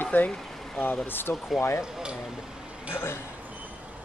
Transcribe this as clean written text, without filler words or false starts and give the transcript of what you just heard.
Thing, but it's still quiet and.